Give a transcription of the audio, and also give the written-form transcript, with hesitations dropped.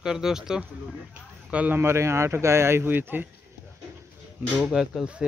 नमस्कार दोस्तों, कल हमारे यहाँ 8 गाय आई हुई थी। 2 गाय कल से।